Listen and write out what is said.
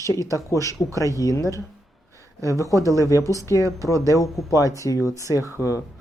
І також Українер. Виходили випуски про деокупацію цих.